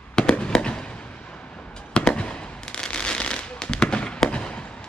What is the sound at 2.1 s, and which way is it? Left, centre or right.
Fireworks, left.